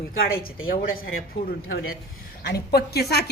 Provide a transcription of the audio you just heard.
काढायचे तर एवढ्या साऱ्या फोडून ठेवल्यात आणि पक्के साके.